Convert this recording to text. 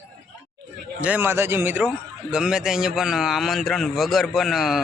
જય માતાજી મિત્રો, ગમે તે અહીંયા પણ આમંત્રણ વગર પણ.